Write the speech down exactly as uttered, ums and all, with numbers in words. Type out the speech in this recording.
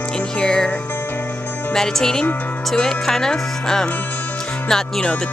In here meditating to it, kind of. Um, not, you know, the